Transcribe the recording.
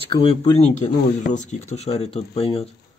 Пластиковые пыльники, ну жесткие, кто шарит, тот поймет.